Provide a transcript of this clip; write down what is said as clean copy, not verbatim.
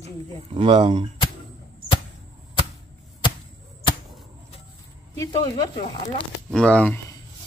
Vâng. Chứ tôi vất vả lắm. Vâng.